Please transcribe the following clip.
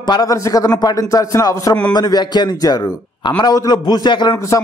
పారదర్శకతను పాటించాల్సిన అవసరం ఉందని వ్యాఖ్యానించారు. అమరావతిలో భూసేకరణకు.